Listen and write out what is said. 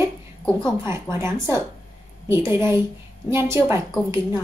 Cũng không phải quá đáng sợ. Nghĩ tới đây, Nhan Chiêu Bạch cung kính nói.